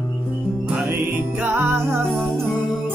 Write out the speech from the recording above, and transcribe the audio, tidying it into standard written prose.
Ay ikaw.